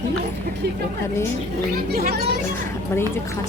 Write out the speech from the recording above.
ওখানে মানে এই যে খাঁচা।